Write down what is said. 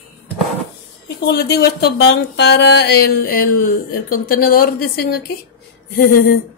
Y como les digo, estos van para el contenedor, dicen aquí.